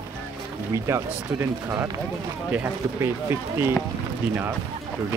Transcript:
Without student card, they have to pay 50 dinar.